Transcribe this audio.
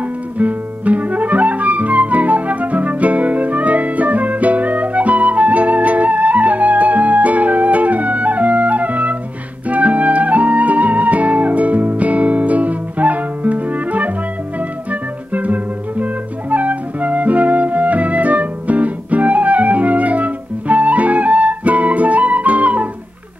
(no speech)